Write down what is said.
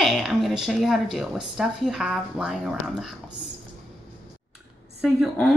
I'm going to show you how to do it with stuff you have lying around the house. So you only